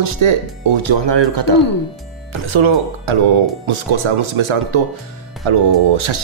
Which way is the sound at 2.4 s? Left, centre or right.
Right.